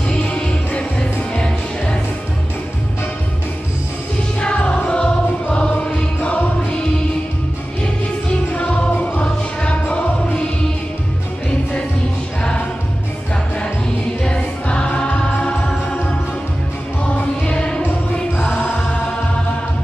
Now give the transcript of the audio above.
Přijde přesně v 6. Křišťálovou koulí koulí, děti vzniknou očka koulí, princeznička z kapraní jde spát. On je můj pán.